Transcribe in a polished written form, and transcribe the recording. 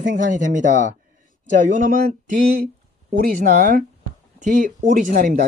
생산이 됩니다. 자, 요 놈은 D 오리지널, D 오리지널입니다.